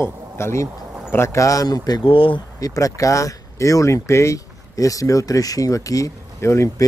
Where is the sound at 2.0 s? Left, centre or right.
Left.